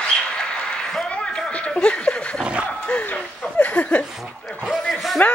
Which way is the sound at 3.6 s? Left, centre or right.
Left.